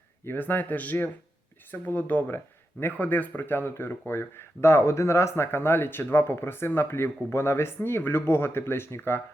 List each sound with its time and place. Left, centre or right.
0.3 s speech: left